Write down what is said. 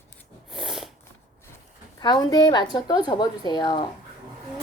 가운데에 맞춰 또 접어주세요.